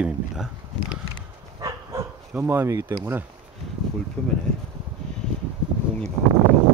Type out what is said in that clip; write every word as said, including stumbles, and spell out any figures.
입니다. 현무암이기 때문에 돌 표면에 공이 많고요.